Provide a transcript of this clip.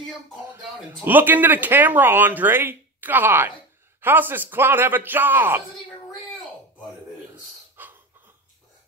Look into the camera, Andre. God, how's this clown have a job? This isn't even real, but it is.